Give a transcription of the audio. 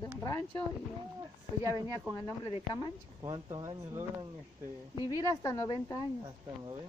De un rancho y pues ya venía con el nombre de Camancha. ¿Cuántos años logran Vivir hasta 90 años. Hasta 90.